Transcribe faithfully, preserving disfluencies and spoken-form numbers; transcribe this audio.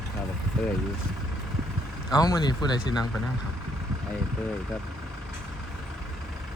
ถ้าบอกเต้ยอยู่ เอ้ามื้อนี้ผู้ใดสินั่งไปนั่งครับ ไอ้เต้ยกับ